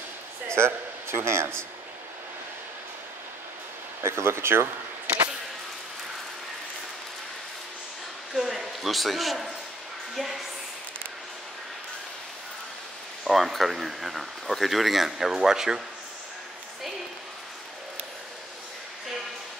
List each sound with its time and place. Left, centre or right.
0.6 s speech: right
4.0 s speech: right
8.4 s speech: centre
13.2 s speech: centre